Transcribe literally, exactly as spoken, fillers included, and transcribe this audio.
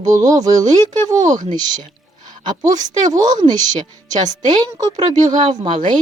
Було велике вогнище, а повз те вогнище частенько пробігав маленький.